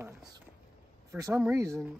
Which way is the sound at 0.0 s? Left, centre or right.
Centre.